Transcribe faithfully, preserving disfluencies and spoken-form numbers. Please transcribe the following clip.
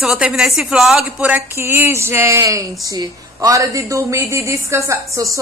Eu vou terminar esse vlog por aqui, gente. Hora de dormir, de descansar. Sou